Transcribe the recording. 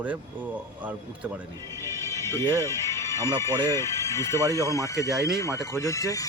ও আর উঠতে পারেনি। দিয়ে আমরা পরে বুঝতে পারি যখন মাঠকে যায়নি, মাঠে খোঁজ হচ্ছে।